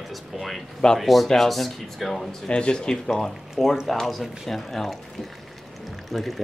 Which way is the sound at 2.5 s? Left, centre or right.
Centre.